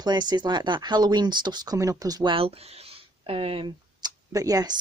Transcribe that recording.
places like that. Halloween stuff's coming up as well. But yes,